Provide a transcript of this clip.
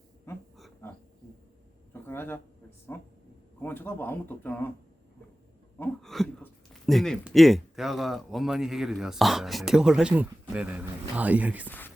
응? 아, 적당히 하자. 어? 그만 쳐다봐. 아무것도 없잖아. 어? 네. 님 예. 대화가 원만히 해결이 되었습니다. 아, 대화를 하신. 네네네. 아, 예, 알겠습니다.